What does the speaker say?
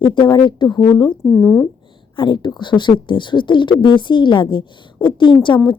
এতে আবার একটু হলুদ, নুন আর একটু সর্ষের তেল। সর্ষের তেল একটু বেশিই লাগে, ওই 3 চামচ।